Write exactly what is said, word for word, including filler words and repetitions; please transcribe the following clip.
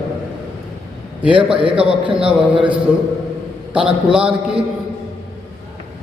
ఏక ఏకపక్షంగా వ్యవహరిస్తూ తన కులానికి.